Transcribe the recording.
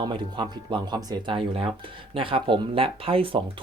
หมายถึงความผิดหวังความเสียใจอยู่แล้วนะครับผมและไพ่สอง